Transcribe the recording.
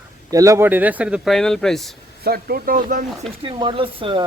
ಎಲ್ಲೋ board ಇದೆ sir. ಇದು final price? Sir, 2016 ಮಾಡಲು.